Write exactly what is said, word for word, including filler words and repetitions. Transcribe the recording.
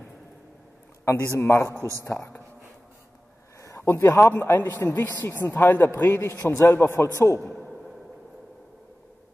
An diesem Markustag. Und wir haben eigentlich den wichtigsten Teil der Predigt schon selber vollzogen.